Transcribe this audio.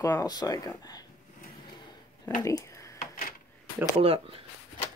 What else I got. Ready? Hold up.